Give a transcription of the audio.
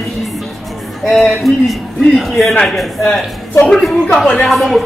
P ke ena ke. So go dibuka gone ga mo.